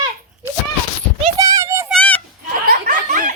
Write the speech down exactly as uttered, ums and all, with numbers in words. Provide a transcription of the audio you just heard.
Bisa, bisa.